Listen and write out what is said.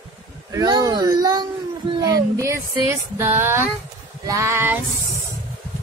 Road. Long, long road. And this is the last.